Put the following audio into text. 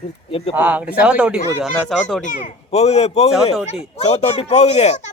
எங்க? அங்கிட்டு செவத்தை ஒட்டி போகுது. அந்த செவத்தை ஒட்டி போகுது. போகுது போகுது. செவத்தை ஒட்டி. செவத்தொட்டி போகுது.